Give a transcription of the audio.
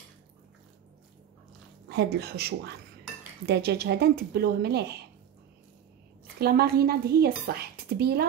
هاد الحشوه. الدجاج هذا نتبلوه مليح، la marinade هي الصح، تتبيله.